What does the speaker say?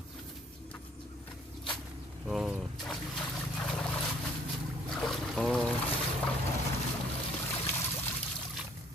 Oh. Oh.